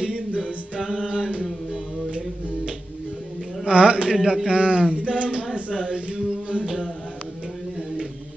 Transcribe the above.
اہ ای ڈقان۔